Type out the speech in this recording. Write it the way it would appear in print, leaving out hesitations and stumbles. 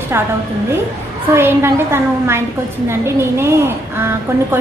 Start అవుతుంది. So ఏంటంటే తను మా ఇంటికి వచ్చిందండి. నేనే కొన్ని.